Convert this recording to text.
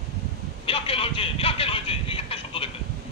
মিরাক্কেল হয়েছে, মিরাক্কেল হয়েছে, এই একটা শব্দ দেখবেন।